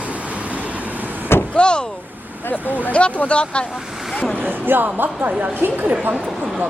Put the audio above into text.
Go! 이마트 먼저 갈까요? 야, 맞다. 야, 킹크랩 방콕한가.